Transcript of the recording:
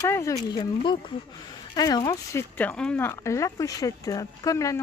Très joli, j'aime beaucoup. Alors ensuite, on a la pochette comme l'annonce.